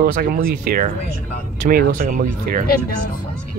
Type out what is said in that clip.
It looks like a movie theater. To me, it looks like a movie theater. It does.